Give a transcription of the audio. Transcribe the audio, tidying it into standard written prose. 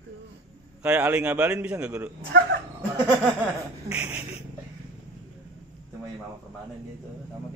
Kayak Ali Ngabalin bisa nggak, Guru? Itu mah imam permanen dia tuh sama.